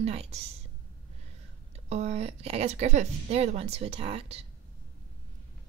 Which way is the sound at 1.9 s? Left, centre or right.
Right.